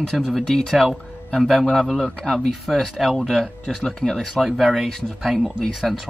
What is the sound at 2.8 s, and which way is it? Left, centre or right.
Speech, centre.